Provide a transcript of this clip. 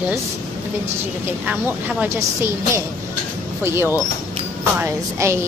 Vintagey looking. And what have I just seen here for your eyes? A